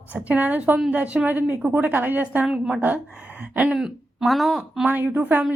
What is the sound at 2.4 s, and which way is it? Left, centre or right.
Speech, centre.